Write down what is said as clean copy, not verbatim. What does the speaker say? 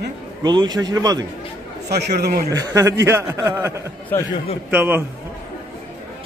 Yolunu şaşırmadın. Şaşırdım hocam. Hadi ya. Şaşırdım. Tamam.